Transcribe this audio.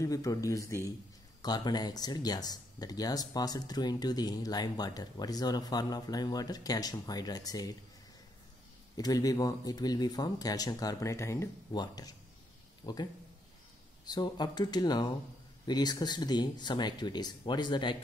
Will be produce the carbon dioxide gas. That gas passed through into the lime water. What is our formula of lime water? Calcium hydroxide. It will be form calcium carbonate and water. Okay. So up to till now we discussed the some activities. What is that activity?